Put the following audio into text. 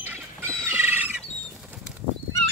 (no speech)